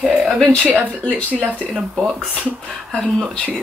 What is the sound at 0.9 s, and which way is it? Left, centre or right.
Speech, left.